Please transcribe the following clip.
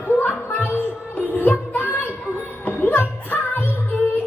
ผัวใหม่ยังได้เงินใช้อีก